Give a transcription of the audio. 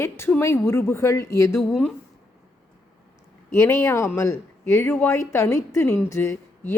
வேற்றுமை உருபுகள் எதுவும் இணையாமல் எழுவாய் தனித்து நின்று.